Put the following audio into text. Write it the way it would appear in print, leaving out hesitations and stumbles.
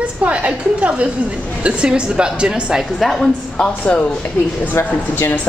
This part, I couldn't tell if this was the series is about genocide, because that one's also, I think, is reference to genocide.